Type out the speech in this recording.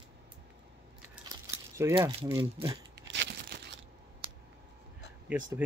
So yeah, I mean, I guess the